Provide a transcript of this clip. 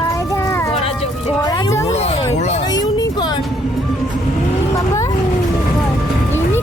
ঘোড়া। ইউনিকর্ন। বাবা।